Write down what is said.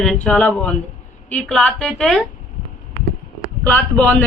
చాలా బాగుంది. ఈ క్లాత్ అయితే క్లాత్ బాగుంది.